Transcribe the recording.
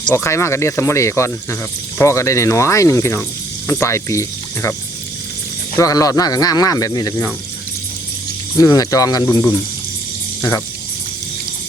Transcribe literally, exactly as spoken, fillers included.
ออกไข่มากกับเดียสมเลก่อนนะครับพ่อก็ได้น้อยๆหนึ่งพี่น้อง มันปลายปีนะครับ ตัวกันรอดมากกับง่ามๆแบบนี้แหละพี่น้อง มือกระจองกันบึมๆนะครับ